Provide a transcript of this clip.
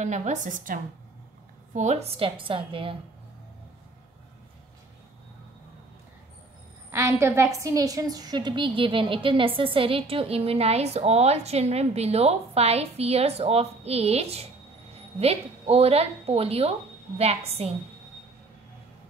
Nervous system. 4 steps are there. And the vaccinations should be given. It is necessary to immunize all children below 5 years of age with oral polio vaccine.